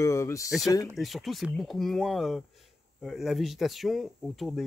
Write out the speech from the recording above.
Et surtout, c'est beaucoup moins la végétation autour des.